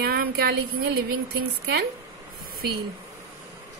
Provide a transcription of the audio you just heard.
यहाँ हम क्या लिखेंगे? Living things can feel.